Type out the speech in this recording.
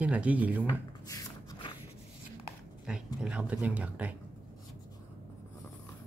Là cái gì luôn á. Đây là thông tin nhân vật đây.